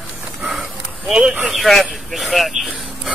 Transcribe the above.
What was this traffic, dispatch?